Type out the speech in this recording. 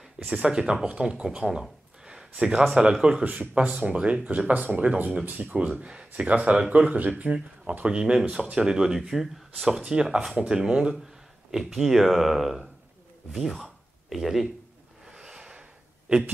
Et c'est ça qui est important de comprendre. C'est grâce à l'alcool que je suis pas sombré, que j'ai pas sombré dans une psychose. C'est grâce à l'alcool que j'ai pu, entre guillemets, me sortir les doigts du cul, sortir, affronter le monde, et puis vivre et y aller. Et puis,